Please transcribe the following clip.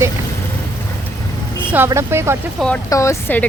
So അവിടെ പോയി കുറച്ച് ഫോട്ടോസ്.